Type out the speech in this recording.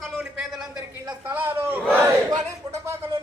లోని పేదలందరికీ ఇళ్ల స్థలాలు ఇవ్వాలి. పుట్టపాకలోని.